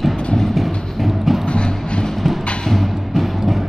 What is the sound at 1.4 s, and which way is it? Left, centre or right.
Music, left.